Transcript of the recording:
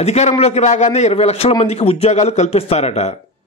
అధికారంలోకి రాగానే 20 లక్షల మందికి ఉద్యోగాలు కల్పిస్తారట.